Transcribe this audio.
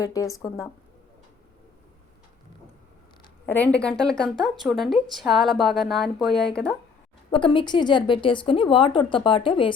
పెట్టేసుకుందాం. 2 గంటలకంతా చూడండి చాలా బాగా నానిపోయాయి కదా. ఒక మిక్సీ జార్ పెట్టేసుకుని వాటర్తో పాటే.